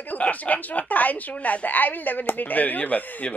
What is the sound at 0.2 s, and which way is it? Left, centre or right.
Speech, left.